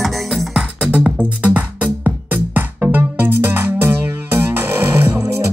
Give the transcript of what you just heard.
Call me.